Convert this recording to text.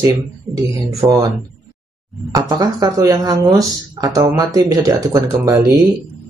SIM di handphone. Apakah kartu yang hangus atau mati bisa diaktifkan kembali?